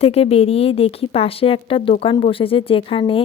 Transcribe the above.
থেকে বেরিয়েই দেখি পাশে একটা দোকান বসেছে, যেখানে।